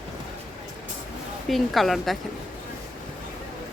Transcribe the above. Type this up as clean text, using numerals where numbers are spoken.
Pink colour দেখেন।